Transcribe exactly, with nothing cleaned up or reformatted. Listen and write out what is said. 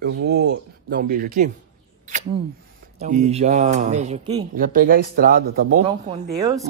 Eu vou dar um beijo aqui. Hum, e já... Beijo aqui? Já pegar a estrada, tá bom? Vão com Deus.